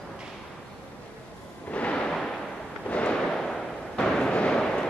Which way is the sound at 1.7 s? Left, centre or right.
Left.